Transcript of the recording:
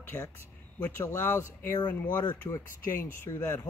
Which allows air and water to exchange through that hole.